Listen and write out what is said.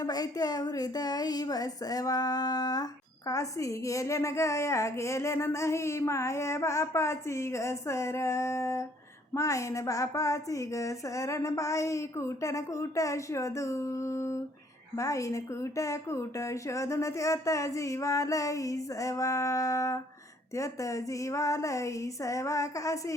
बाई त्या हृदयी बसवा. काशी गेले न गया गेले न नाही माय बापाची घसर, मायन बापाची घसरण बाई कुठं न कुठं शोधू, बाईन कुठं कुठं शोधून त्योत जीवाला इसवा, त्योत जीवाला इसवा काशी.